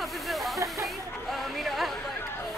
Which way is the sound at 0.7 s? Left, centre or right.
Centre.